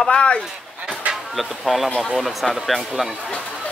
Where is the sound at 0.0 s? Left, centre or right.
Left.